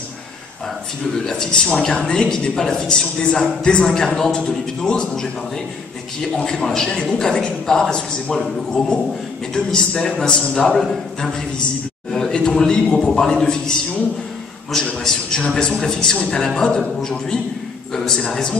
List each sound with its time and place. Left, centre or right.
1.1 s a woman's voice: centre
6.3 s a woman's voice: centre
10.7 s a man's voice: centre
12.1 s a sound: centre
12.4 s a woman's voice: centre
12.9 s a man's voice: left
13.2 s a woman's voice: centre
15.0 s a woman's voice: centre